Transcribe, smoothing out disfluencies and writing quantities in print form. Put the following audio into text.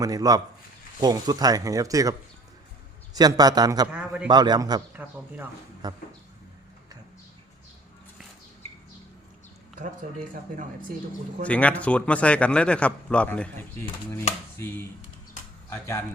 มื้อนี้รอบโค้งสุดท้ายให้ FC ครับเซียนปลาตานครับ ครับสวัสดี บ้าวแหลมครับ ครับผมพี่น้อง ครับ ครับ ครับสวัสดีครับพี่น้อง FC ทุกคนทุกคน สิงัดสูตรมาใส่กันเลยเด้อครับ รอบนี้ FC มื้อนี้สี่อาจารย์